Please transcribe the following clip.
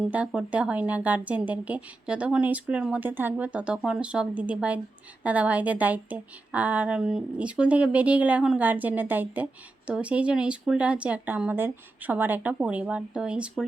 চিন্তা করতে হয় না গার্জেনদেরকে। যতক্ষণ স্কুলের মধ্যে থাকবে ততক্ষণ সব দিদিভাই দাদাভাইদের দায়িত্বে, আর স্কুল থেকে বেরিয়ে গেলে এখন গার্জেনের দায়িত্বে। তো সেই জন্য স্কুলটা হচ্ছে একটা আমাদের সবার একটা পরিবার। তো স্কুল।